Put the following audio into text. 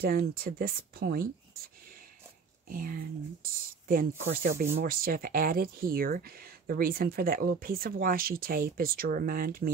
done to this point. And then, of course, there'll be more stuff added here. The reason for that little piece of washi tape is to remind me.